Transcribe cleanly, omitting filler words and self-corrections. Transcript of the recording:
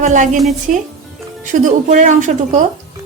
আবার লাগিয়ে নিচ্ছি, শুধু উপরের অংশটুকু।